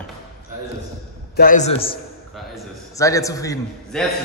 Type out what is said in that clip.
Da ist es. Da ist es. Da ist es. Seid ihr zufrieden? Sehr zufrieden.